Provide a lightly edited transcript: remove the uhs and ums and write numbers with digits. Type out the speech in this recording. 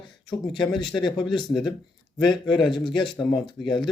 Çok mükemmel işler yapabilirsin dedim. Ve öğrencimiz gerçekten mantıklı geldi.